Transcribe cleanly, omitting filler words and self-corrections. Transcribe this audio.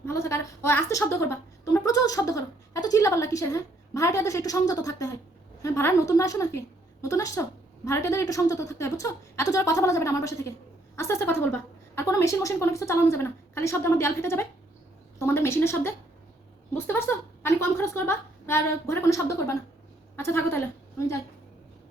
ভালো থাক। আর ও আস্তে শব্দ করবা, তোমরা প্রচুর শব্দ করো, এত চিল্লাপাল্লা কিসের? হ্যাঁ, ভাড়াটিয়াদের একটু সংযত থাকতে হয়। হ্যাঁ, ভাড়া নতুন না আসো নাকি? নতুন আসছো? ভাড়াটিয়াদের একটু সংযত থাকতে হয়, বুঝছো? এত জোরে কথা বলা যাবে না আমার বাসা থেকে, আস্তে আস্তে কথা বলবা। আর কোনো মেশিন মশিন কোনো কিছু চালানো যাবে না, খালি শব্দ আমার দেয়াল ফেটে যাবে তোমাদের মেশিনের শব্দে, বুঝতে পারছো? আমি কম খরচ করবা আর ঘরে কোনো শব্দ করবা না। আচ্ছা থাকো তাহলে, আমি যাই।